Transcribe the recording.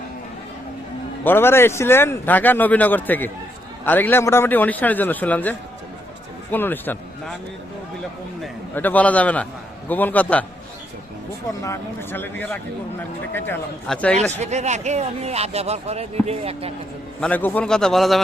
বড় ভাইরা এসেছিলেন ঢাকা নবীনগর থেকে। আর এগুলা মোটামুটি অনুষ্ঠানের জন্য শুনলাম যে, কোন অনুষ্ঠান? না, আমি তো দিলে কম নেই। ওটা বলা যাবে না, গোপন কথা। গোপন না, আমি অনুষ্ঠানে নিয়ে রাখি করুন না, আমি এটা কেটে আলাম। আচ্ছা, এগুলা সেটে রাখে, আমি ব্যবহার করে নিজে একটা একটা করে। মানে গোপন কথা বলা যাবে।